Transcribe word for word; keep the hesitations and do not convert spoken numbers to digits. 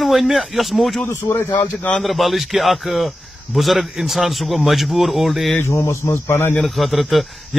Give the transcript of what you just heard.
One मे yes मौजूद सूरत हाल गांदरबलच कि अख बुजुर्ग इंसान सह गो मजबूर old age homes मज पना निन खतर तो।